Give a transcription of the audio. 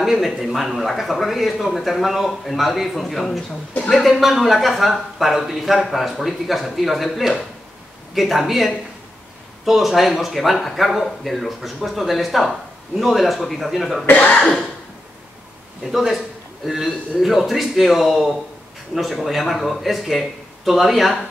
También meten mano en la caja, porque aquí esto, meter mano en Madrid funciona mucho. Meten mano en la caja para utilizar para las políticas activas de empleo, que también todos sabemos que van a cargo de los presupuestos del Estado, no de las cotizaciones de los pensionistas. Entonces, lo triste o no sé cómo llamarlo, es que todavía